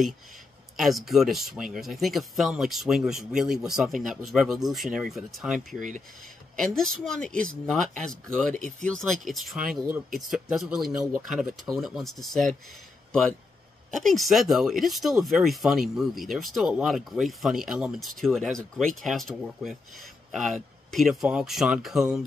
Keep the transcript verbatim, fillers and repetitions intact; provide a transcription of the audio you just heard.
As good as Swingers. I think a film like Swingers really was something that was revolutionary for the time period. And this one is not as good. It feels like it's trying a little... It doesn't really know what kind of a tone it wants to set. But that being said, though, it is still a very funny movie. There's still a lot of great funny elements to it. It has a great cast to work with. Uh, Peter Falk, Sean Combs,